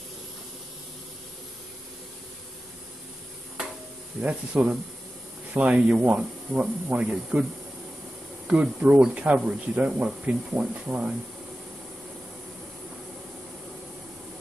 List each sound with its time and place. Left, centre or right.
4.2 s speech: centre
8.5 s speech: centre